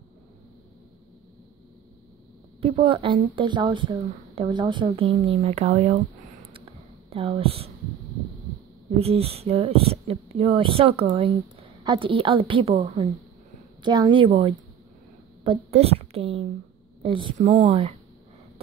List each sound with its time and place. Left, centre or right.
2.6 s speech: right
7.1 s speech: right
8.9 s a woman's voice: right